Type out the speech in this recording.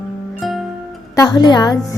তাহলে আজ।